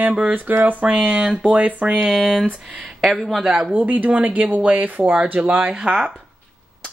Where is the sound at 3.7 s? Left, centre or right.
Right.